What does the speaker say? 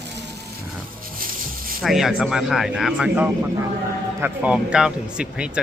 นะครับ ใครอยากจะมาถ่ายนะ มันก็มาตามหาแพลตฟอร์ม9ถึง10 ให้เจอ